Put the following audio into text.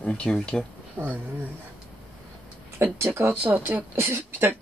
Ülke ülke. Aynen öyle. Hadi check-out saati yaklaşık. Bir dakika.